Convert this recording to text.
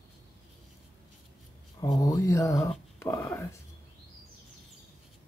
Olha, rapaz.